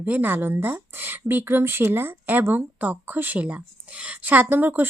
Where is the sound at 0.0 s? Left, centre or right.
Right.